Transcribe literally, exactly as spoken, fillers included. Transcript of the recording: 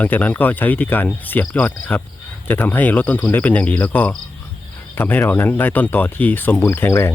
ลังจากนั้นก็ใช้วิธีการเสียบยอดครับ จะทำให้ลดต้นทุนได้เป็นอย่างดี แล้วก็ ทำให้เรานั้นได้ต้นตอที่สมบูรณ์แข็งแรง